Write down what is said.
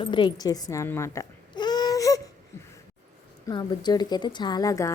Break చేసిన అనమాట. మా బుజ్జోడికి అయితే చాలా.